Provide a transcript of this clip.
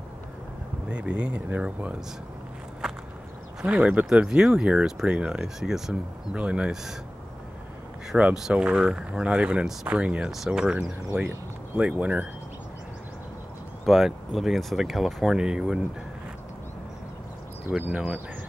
Maybe it never was. So anyway, but the view here is pretty nice. You get some really nice shrubs. So we're not even in spring yet, so we're in late, late winter. But living in Southern California, you wouldn't know it.